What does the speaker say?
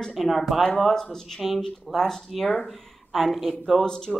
In our bylaws was changed last year, and it goes to